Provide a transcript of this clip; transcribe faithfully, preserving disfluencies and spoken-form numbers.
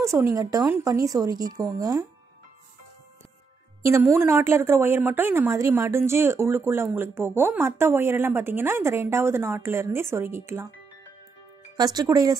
So நீங்கள் turn பண்ணி சொருகிக்கோங்க. இந்த மூணு நாட்டில் இருக்கிற ஒயர் மட்டும் இந்த மாதிரி மடிஞ்சு உள்ளுக்குள்ளே உங்களுக்கு போகும். மற்ற ஒயரெல்லாம் பார்த்திங்கன்னா இந்த ரெண்டாவது நாட்டிலேருந்தே சொருகிக்கலாம். ஃபஸ்ட்டு கூடையில்.